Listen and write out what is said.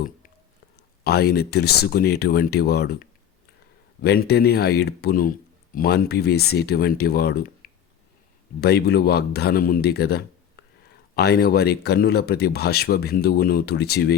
ఆయన తెలుసుకునేటువంటి వాడు, వెంటనే ఆ ఏడ్పును మాన్పివేసేటువంటి వాడు. బైబిల్ వాగ్దానం ఉంది కదా, ఆయన వారి కన్నుల ప్రతి బాష్ప బిందువును తుడిచివే.